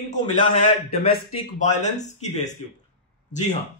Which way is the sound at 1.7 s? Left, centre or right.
Left.